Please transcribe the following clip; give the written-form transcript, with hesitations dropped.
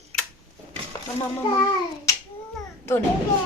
মামা মামা তো নেই।